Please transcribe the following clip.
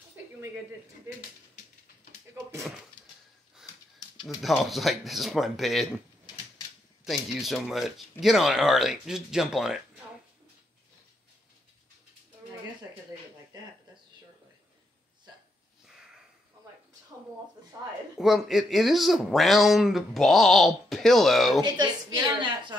I think you make a dent. Go. The dog's like, this is my bed. Thank you so much. Get on it, Harley. Just jump on it. No. I guess I could leave it like that, but that's a short way. So I might tumble off the side. Well, it is a round ball pillow. It's a sphere. Get on that side.